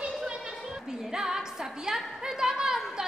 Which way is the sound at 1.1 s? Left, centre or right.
Centre.